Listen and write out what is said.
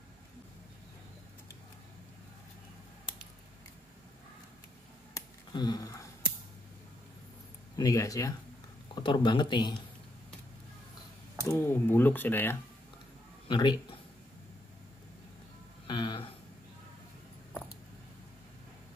Ini guys ya, kotor banget nih. Tuh buluk sudah ya, ngeri. Nah.